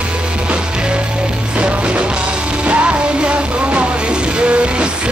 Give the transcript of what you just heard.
Tell me why I never wanna hear you.